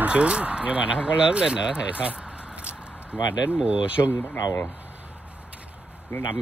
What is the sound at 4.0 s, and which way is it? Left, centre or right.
Speech, left.